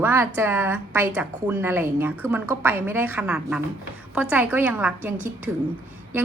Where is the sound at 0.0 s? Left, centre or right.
Centre.